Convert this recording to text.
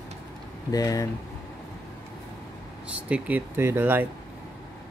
Then stick it to the light.